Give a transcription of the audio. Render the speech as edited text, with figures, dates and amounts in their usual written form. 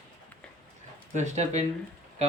Close up and.